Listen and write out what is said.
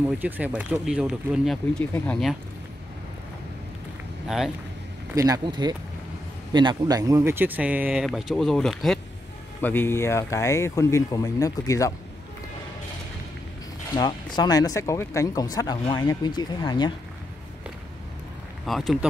Mỗi chiếc xe 7 chỗ đi vô được luôn nha quý anh chị khách hàng nha. Đấy, bên nào cũng thế, bên nào cũng đẩy nguyên cái chiếc xe 7 chỗ vô được hết, bởi vì cái khuôn viên của mình nó cực kỳ rộng. Đó, sau này nó sẽ có cái cánh cổng sắt ở ngoài nha quý anh chị khách hàng nhé. Đó, trung tâm.